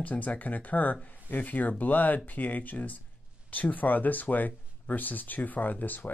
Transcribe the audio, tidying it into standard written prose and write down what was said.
Symptoms that can occur if your blood pH is too far this way versus too far this way.